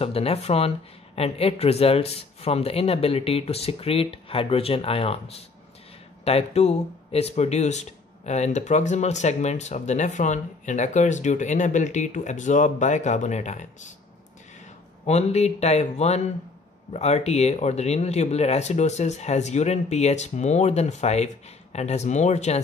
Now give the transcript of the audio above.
Of the nephron, and it results from the inability to secrete hydrogen ions. Type 2 is produced in the proximal segments of the nephron and occurs due to inability to absorb bicarbonate ions. Only type 1 RTA or the renal tubular acidosis has urine pH more than 5 and has more chances.